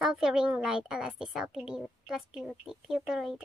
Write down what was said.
Selfie Ring Light LSD Selfie Beauty Plus Beauty Pupil.